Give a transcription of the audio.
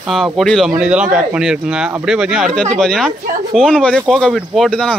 கொடி லெமன் இதெல்லாம் பேக் பண்ணியிருக்குங்க. அப்படியே பார்த்தீங்கன்னா அடுத்தடுத்து பார்த்தீங்கன்னா ஃபோனு பார்த்தீங்கன்னா கோகோ பீட் போட்டு தான் நாங்கள்.